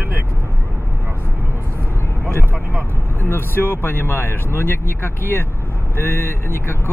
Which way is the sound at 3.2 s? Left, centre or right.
Left.